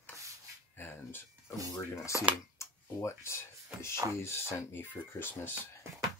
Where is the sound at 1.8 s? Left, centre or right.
Left.